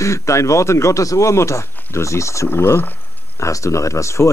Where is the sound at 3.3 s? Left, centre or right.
Left.